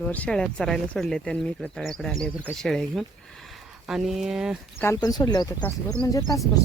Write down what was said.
वर शेळ्या चरायला सोडले त्यांनी. मी इकडे तळ्याकडे आले बरं का शेळ्या घेऊन. आणि काल पण सोडल्या होत्या तासभर, म्हणजे तासभर.